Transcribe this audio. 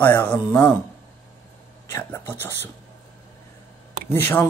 Ayağından kəllə paçası. Nişan.